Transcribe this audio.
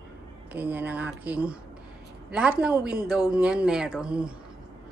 Ganyan ang aking, lahat ng window niyan meron.